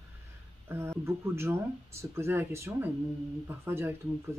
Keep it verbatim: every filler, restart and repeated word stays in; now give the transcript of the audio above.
Euh, beaucoup de gens se posaient la question et m'ont parfois directement posé.